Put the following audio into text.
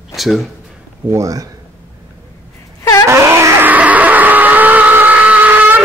2, 1.